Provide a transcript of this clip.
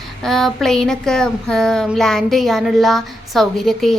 പ്ലെയിനൊക്കെ land ചെയ്യാനുള്ള സൗകര്യമൊക്കെ.